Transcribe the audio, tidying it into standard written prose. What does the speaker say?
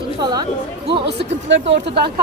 Falan. Bu o sıkıntıları da ortadan.